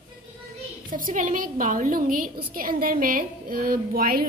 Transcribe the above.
सबसे पहले मैं एक बाउल लूँगी, उसके अंदर मैं बॉयल।